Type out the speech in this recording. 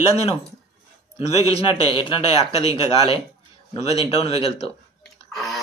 బెల్లం తిను, నువ్వే గెలిచినట్టే. ఎట్లంటే అక్కది ఇంకా కాలే, నువ్వే తింటావు, నువ్వే గెలుతావు.